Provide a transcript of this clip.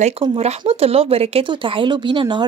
عليكم ورحمة الله وبركاته. تعالوا بينا النهارده.